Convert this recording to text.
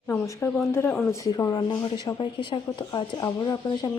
নমস্কার বন্ধুরা, অনুশ্রী ফার্ম রান্নাঘরে সবাইকে স্বাগত। আজ আবারও আপনাদের সামনে।